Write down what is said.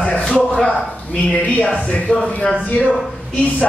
Hacia soja, minería, sector financiero y